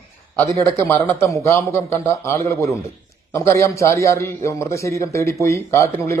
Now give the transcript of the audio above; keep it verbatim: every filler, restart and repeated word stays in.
അതിനിടയ്ക്ക് മരണത്തെ മുഖാമുഖം കണ്ട ആളുകൾ പോലുണ്ട്. നമുക്കറിയാം, ചാലിയാറിൽ മൃതശരീരം തേടിപ്പോയി കാട്ടിനുള്ളിൽ.